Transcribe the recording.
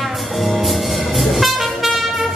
(no speech)